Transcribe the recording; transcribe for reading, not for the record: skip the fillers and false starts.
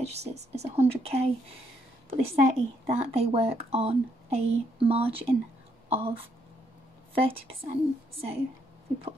Purchases as 100k, but they say that they work on a margin of 30%. So if we put